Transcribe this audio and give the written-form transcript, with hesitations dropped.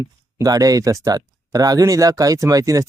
गाड्या येत असतात. रागिणीला काहीच माहिती नसते.